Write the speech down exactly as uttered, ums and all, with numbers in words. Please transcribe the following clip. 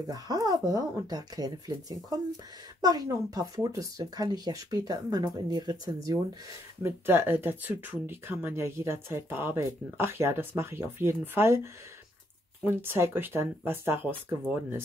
Habe und da kleine Pflänzchen kommen, mache ich noch ein paar Fotos. Dann kann ich ja später immer noch in die Rezension mit da, äh, dazu tun. Die kann man ja jederzeit bearbeiten. Ach ja, das mache ich auf jeden Fall und zeige euch dann, was daraus geworden ist.